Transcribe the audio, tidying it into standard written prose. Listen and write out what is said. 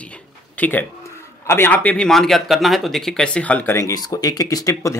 ठीक है। अब यहाँ पे भी मान ज्ञात करना है तो देखिए कैसे हल करेंगे इसको, एक एक स्टेप को।